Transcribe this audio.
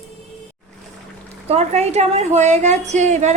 তরকারিটা আমার হয়ে গেছে। এবার